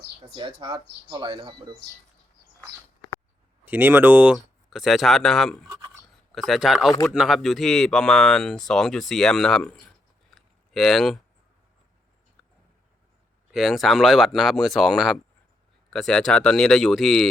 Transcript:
กระแสชาร์จเท่าไหร่นะครับมาดู ทีนี้มาดูกระแสชาร์จนะครับ กระแสชาร์จ output นะครับ อยู่ที่ประมาณ 2.4 แอมป์นะครับ แผง 300 วัตต์นะครับ มือสองนะครับ กระแสชาร์จตอนนี้ได้อยู่ที่